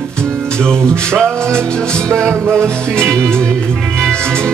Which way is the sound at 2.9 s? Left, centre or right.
Centre.